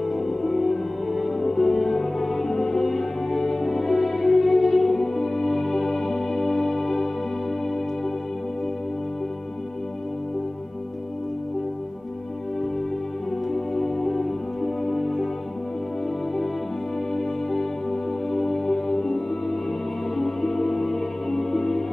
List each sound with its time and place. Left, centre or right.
0.0 s music: centre
13.5 s music: centre
17.1 s music: centre